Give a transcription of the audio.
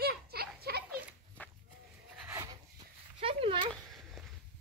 Що знімаєш?